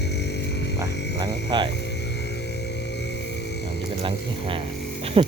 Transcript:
ไปหลังสุดท้าย อันนี้เป็นหลังที่ห้า